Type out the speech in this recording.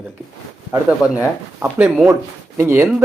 இருக்குது. அடுத்த பாருங்க, அப்ளை மோட். நீங்கள் எந்த